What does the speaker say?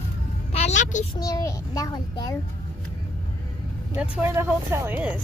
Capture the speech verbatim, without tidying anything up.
Tarlac is near the hotel. That's where the hotel is.